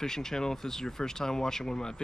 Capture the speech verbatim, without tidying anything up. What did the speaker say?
Fishing Channel. If this is your first time watching one of my videos.